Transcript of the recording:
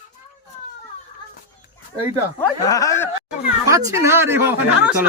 এইটা। পাচ্ছি না রে বাবা। চলো।